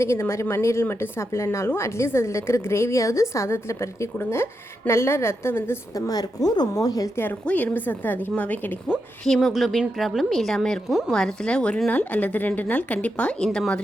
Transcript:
இந்த மாதிரி மண்ணீரல் மட்டும் சாப்பிட்லனாலும் அட்லீஸ்ட் அதில் இருக்கிற கிரேவியாவது சாதத்தில் பரட்டி கொடுங்க. நல்லா ரத்தம் வந்து சுத்தமாக இருக்கும், ரொம்ப ஹெல்த்தியாக இருக்கும், இரும்பு சத்து அதிகமாகவே கிடைக்கும், ஹீமோகுளோபின் ப்ராப்ளம் இல்லாமல் இருக்கும். வாரத்தில் ஒரு நாள் அல்லது 2 நாள் கண்டிப்பாக இந்த மாதிரி.